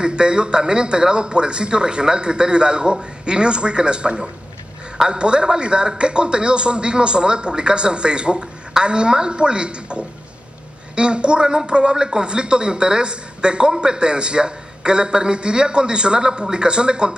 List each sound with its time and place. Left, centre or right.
0.0 s a man's voice: right